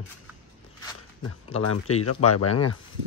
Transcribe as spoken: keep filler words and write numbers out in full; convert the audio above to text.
Nè, ta làm chi rất bài bản nha.